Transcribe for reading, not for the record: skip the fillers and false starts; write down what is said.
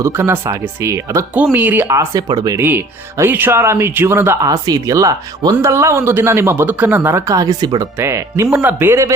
ಬದುಕನ್ನ ಸಾಗಿಸಿ. ಅದಕ್ಕೂ ಮೀರಿ ಆಸೆ ಪಡಬೇಡಿ. ಐಷಾರಾಮಿ ಜೀವನದ ಆಸೆ ಇದೆಯಲ್ಲ, ಒಂದಲ್ಲ ಒಂದು ದಿನ ನಿಮ್ಮ ಬದುಕನ್ನ ನರಕ ಆಗಿಸಿ ಬಿಡುತ್ತೆ. ನಿಮ್ಮನ್ನ ಬೇರೆ ಬೇರೆ.